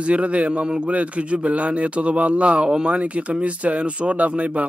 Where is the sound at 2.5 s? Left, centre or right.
Right.